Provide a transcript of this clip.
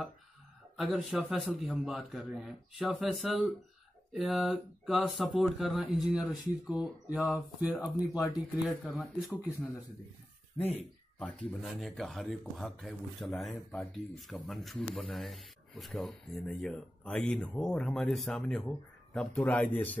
अगर शाह फैसल की हम बात कर रहे हैं, शाह फैसल का सपोर्ट करना इंजीनियर रशीद को या फिर अपनी पार्टी क्रिएट करना, इसको किस नज़र से देख रहे हैं? नहीं, पार्टी बनाने का हर एक को हक है, वो चलाएं पार्टी, उसका मंशूर बनाएं, उसका ये आइन हो और हमारे सामने हो, तब तो राय दे।